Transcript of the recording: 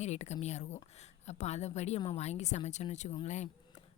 Rate கம்மியாக இருக்கும். அப்போ அதைப்படி நம்ம வாங்கி சமைச்சோன்னு வச்சுக்கோங்களேன்.